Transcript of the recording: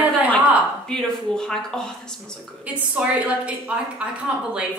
Yeah, they are. Beautiful hike. Oh, that smells so good. It's so, like, I can't believe